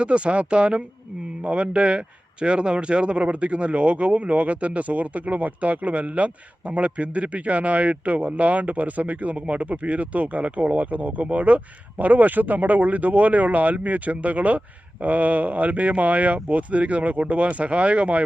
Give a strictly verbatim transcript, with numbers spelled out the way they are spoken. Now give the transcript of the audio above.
സാത്താനും അവന്റെ ചേർന്ന് അവനോട് ചേർന്ന് പ്രവർത്തിക്കുന്ന ലോകവും ലോകത്തിന്റെ സുഹൃത്തുക്കളും വക്താക്കളും എല്ലാം നമ്മളെ പിന്തിരിപ്പിക്കാനായിട്ട് വല്ലാണ്ട് പരിശ്രമിക്കും. നമുക്ക് മടുപ്പ്, ഭീരുത്വവും കലക്കം ഉളവാക്കാൻ നോക്കുമ്പോൾ, മറുവശത്ത് നമ്മുടെ ഉള്ളിൽ ഇതുപോലെയുള്ള ആത്മീയ ചിന്തകൾ, ആത്മീയമായ ബോധ്യത്തിലേക്ക് നമ്മളെ കൊണ്ടുപോകാൻ സഹായകമായ.